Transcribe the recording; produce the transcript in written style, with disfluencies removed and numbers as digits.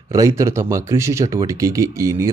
ರೈತರು ತಮ್ಮ ಕೃಷಿ ಚಟುವಟಿಕೆಗೆ ಈ ನೀರನ್ನು.